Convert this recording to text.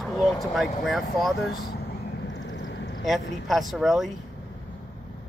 Belonged to my grandfather's, Anthony Passarelli.